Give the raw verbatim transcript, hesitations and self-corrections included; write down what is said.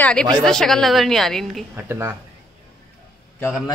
आ रही पीछे से शक्ल नजर नहीं आ रही इनकी। हटना क्या करना।